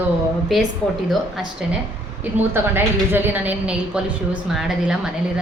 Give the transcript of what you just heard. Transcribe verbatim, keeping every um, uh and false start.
Base coat ಇದು ಅಷ್ಟೇ. ಇದು ಮೂರು ತಗೊಂಡೆ. ಯೂಶ್ವಲಿ ನಾನೇನು Nile polish use ಮಾಡೋದಿಲ್ಲ ಮನೇಲಿರೋ.